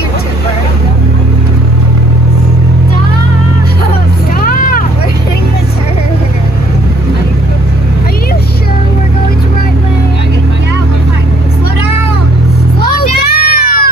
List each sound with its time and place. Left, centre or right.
4.4 s vehicle: left
12.9 s child singing: left